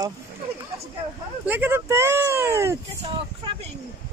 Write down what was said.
Look at the birds. Get our crabbing.